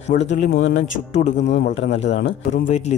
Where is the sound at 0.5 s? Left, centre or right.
Left.